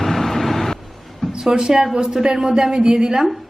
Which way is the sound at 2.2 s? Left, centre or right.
Right.